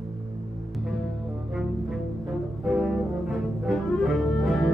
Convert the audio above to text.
(no speech)